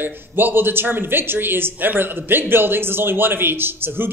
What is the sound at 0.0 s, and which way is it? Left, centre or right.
A man's voice, right.